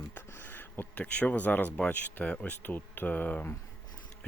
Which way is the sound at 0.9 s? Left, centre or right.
Left.